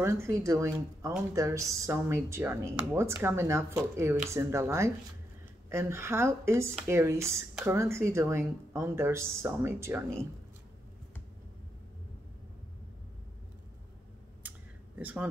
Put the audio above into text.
Currently doing on their soulmate journey? What's coming up for Aries in their life? And how is Aries currently doing on their soulmate journey? This one